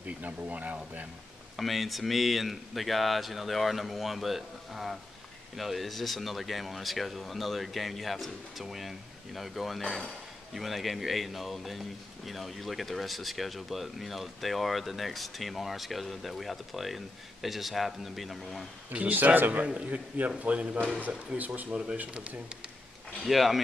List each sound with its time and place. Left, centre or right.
0.0 s speech: right
1.6 s a man's voice: centre
19.1 s a man's voice: right
21.3 s speech: centre
23.2 s a man's voice: centre